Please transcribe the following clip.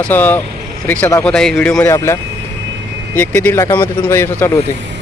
असं रिक्षा दाखवत आहे व्हिडिओमध्ये आपल्या. 1 ते 1.5 लाखामध्ये तुमचा व्यवसाय चालू होते.